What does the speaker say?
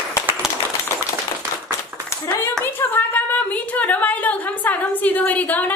र यो मिठो भाकामा मिठो रमाइलो घम्सा घम्सी दोहोरी गाउन।